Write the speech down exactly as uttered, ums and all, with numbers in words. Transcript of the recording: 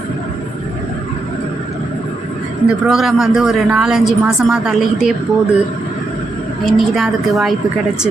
இந்த ப்ரோக்ராம் வந்து ஒரு நாலஞ்சு மாதமாக தள்ளிக்கிட்டே போகுது. இன்றைக்கி தான் அதுக்கு வாய்ப்பு கிடச்சிது.